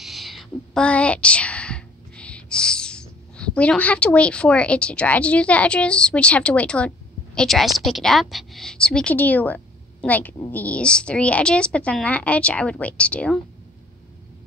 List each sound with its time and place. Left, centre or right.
0.0 s a woman's voice: centre